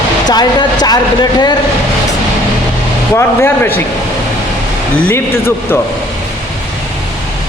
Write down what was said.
China 4 ব্লেডের conveyor machine, লিফটযুক্ত।